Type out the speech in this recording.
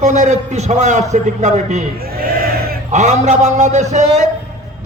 একটি সময় আসছে, ঠিক না বেটি? আমরা বাংলাদেশে।